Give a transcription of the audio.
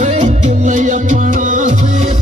दिल अपना।